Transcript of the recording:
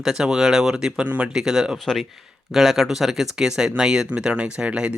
त्याच्या गळ्यावरती पण multi colour, sorry, गळ्या काटूसारखेच केस आहेत, नाही आहेत मित्रांनो. एक साईडला हे.